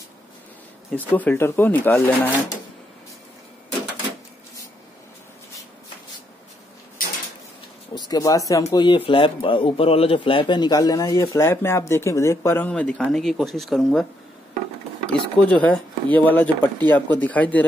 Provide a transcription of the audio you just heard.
इसको फिल्टर को निकाल लेना है। उसके बाद से हमको ये फ्लैप, ऊपर वाला जो फ्लैप है निकाल लेना है। ये फ्लैप में आप देख पा रहे होंगे, मैं दिखाने की कोशिश करूंगा। इसको जो है ये वाला जो पट्टी आपको दिखाई दे रहा है।